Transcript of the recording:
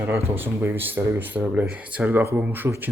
Şərait olsun bu evi sizlərə göstərə bilək. İçəri daxil olmuşuq.